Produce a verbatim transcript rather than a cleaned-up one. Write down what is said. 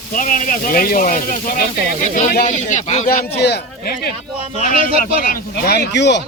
ચોરાણું રૂપિયા, ચોરાણું રૂપિયા, ચોરાણું. કયું ગામ છે? ગામ કયું?